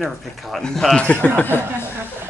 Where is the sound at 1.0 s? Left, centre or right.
Left.